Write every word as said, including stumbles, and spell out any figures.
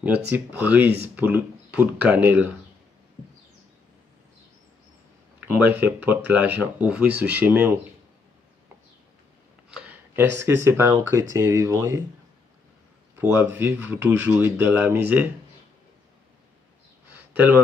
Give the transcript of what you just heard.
Yon ti priz poud kanèl. M pral fè pòt lajan ouvri sou chemen w. Èske se pa yon kretyen vivan w ye? Pou w ap viv pou toujou ret dan lamizè? Tèlman.